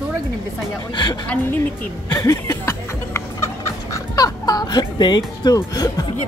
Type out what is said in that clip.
Mura gini Bisaya oy, unlimited. Take two. Sige.